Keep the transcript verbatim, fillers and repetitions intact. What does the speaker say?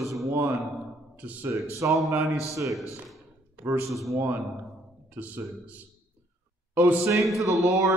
one to six. Psalm ninety-six, verses one to six. O sing to the Lord.